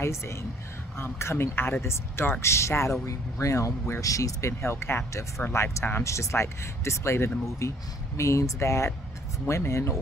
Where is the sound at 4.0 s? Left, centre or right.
Left.